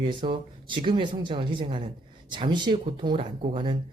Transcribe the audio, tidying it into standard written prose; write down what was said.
위해서 지금의 성장을 희생하는 잠시의 고통을 안고 가는.